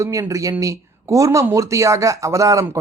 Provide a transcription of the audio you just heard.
என்று எண்ணி கூர்ம மூர்த்தியாக அவதாரம்.